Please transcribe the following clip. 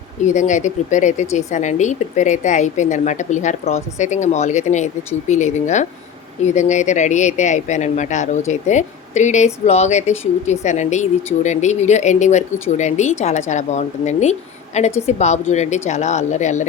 ఈ విధంగా అయితే ప్రిపేర్ అయితే చేశానండి. ప్రిపేర్ అయితే అయిపోయింది అనమాట. పులిహోర ప్రాసెస్ అయితే ఇంకా మామూలుగా అయితే నేనైతే చూపించలేదు. ఇంకా ఈ విధంగా అయితే రెడీ అయితే అయిపోయాను అనమాట. ఆ రోజు అయితే 3 డేస్ వ్లాగ్ అయితే షూట్ చేశానండి. ఇది చూడండి, వీడియో ఎండింగ్ వరకు చూడండి, చాలా చాలా బాగుంటుందండి. అండ్ వచ్చేసి బాబు చూడండి చాలా అల్లరి అల్లరి.